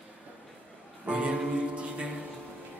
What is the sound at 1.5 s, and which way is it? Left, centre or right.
A capella, right.